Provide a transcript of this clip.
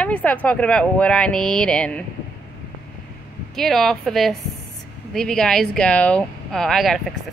Let me stop talking about what I need and get off of this. Leave you guys go. Oh, I gotta fix this.